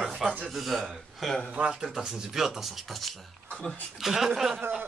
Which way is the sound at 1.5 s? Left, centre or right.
Right.